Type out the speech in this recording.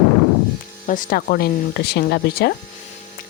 First ಹಾಕೊಂಡಿನಿ ನೋಡ್ರಿ ಶೇಂಗಾ ಬೀಜ.